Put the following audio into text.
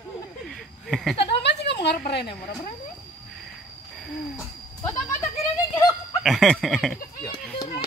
Kita dah masih ngomong arep mrene, ora mrene. Kotak-kotak kene iki.